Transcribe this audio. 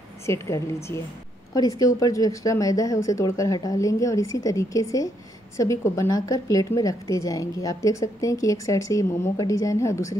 Set कर लीजिए। और इसके ऊपर जो एक्स्ट्रा मैदा है उसे तोड़कर हटा लेंगे और इसी तरीके से सभी को बनाकर प्लेट में रखते जाएंगे। आप देख सकते हैं कि एक साइड से ये मोमो का डिज़ाइन है और दूसरे